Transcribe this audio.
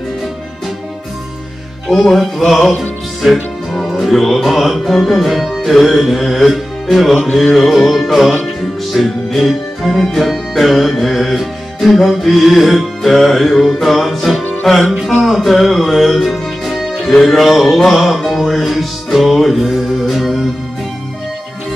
Ovat lapset maailmaan täältä lähteneet, elon iltaan yksin niin hänet jättäneet. Ihan viettää iltaansa hän ajatellen, kerralla muistojen.